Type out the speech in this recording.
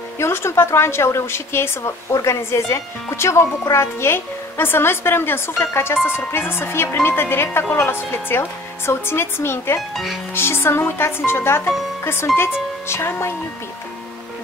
Eu nu știu în 4 ani ce au reușit ei să vă organizeze, cu ce v-au bucurat ei, însă noi sperăm din suflet ca această surpriză să fie primită direct acolo la sufletel, să o țineți minte și să nu uitați niciodată că sunteți cea mai iubită.